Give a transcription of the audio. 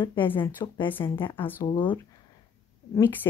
Bəzən çox, bəzən də az olur. Mikser.